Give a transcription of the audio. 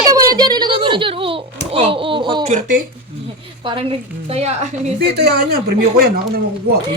Ilagay mo na dyan, ilagay mo na dyan. Oo. Swerte. Parang nagkaya. Hindi, tayaan niya. Premyo ko yan. Ako na makukuha.